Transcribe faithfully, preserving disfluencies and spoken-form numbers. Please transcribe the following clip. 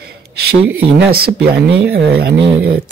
شيء يناسب يعني يعني.